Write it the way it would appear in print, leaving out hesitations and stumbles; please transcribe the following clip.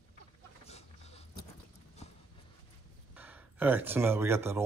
All right, so now that we got that old